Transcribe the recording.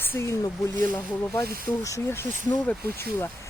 Сильно боліла голова від того, що я щось нове почула.